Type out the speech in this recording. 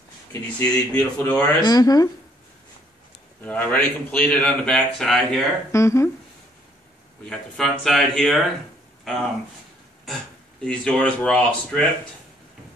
Can you see these beautiful doors? Mm-hmm. They're already completed on the back side here. Mm-hmm. We got the front side here. These doors were all stripped.